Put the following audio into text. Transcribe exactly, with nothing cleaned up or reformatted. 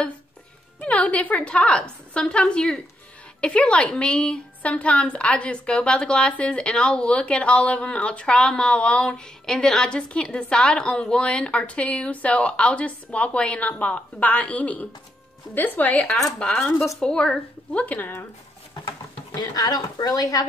You know, different types. Sometimes you're, if you're like me, sometimes I just go by the glasses and I'll look at all of them. I'll try them all on, and then I just can't decide on one or two, so I'll just walk away and not buy, buy any. This way, I buy them before looking at them. And I don't really have